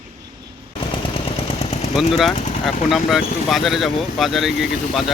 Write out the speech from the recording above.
বন্ধুরা, এখন আমরা একটু বাজারে যাব, বাজারে গিয়ে কিছু বাজার।